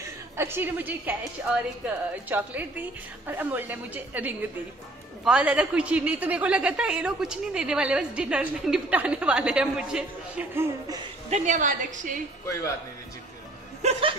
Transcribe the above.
अक्षय ने मुझे कैश और एक चॉकलेट दी और अमोल ने मुझे रिंग दी। बहुत ज़्यादा खुशी नहीं तो मेरे को लगा था ये लोग कुछ नहीं देने वाले, बस डिनर में निपटाने वाले हैं मुझे। धन्यवाद अक्षय। कोई बात नहीं, जीतते रहो।